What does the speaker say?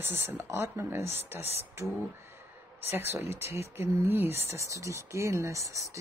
Dass es in Ordnung ist, dass du Sexualität genießt, dass du dich gehen lässt, dass du